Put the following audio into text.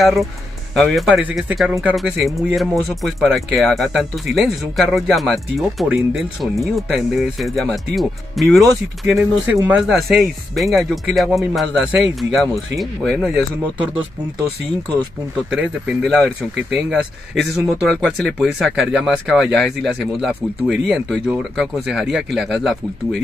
Carro. A mí me parece que este carro es un carro que se ve muy hermoso, pues para que haga tanto silencio. Es un carro llamativo, por ende el sonido también debe ser llamativo. Mi bro, si tú tienes, no sé, un Mazda 6, venga, ¿yo qué le hago a mi Mazda 6, digamos, sí? Bueno, ya es un motor 2.5, 2.3, depende de la versión que tengas. Ese es un motor al cual se le puede sacar ya más caballajes si le hacemos la full tubería. Entonces yo aconsejaría que le hagas la full tubería.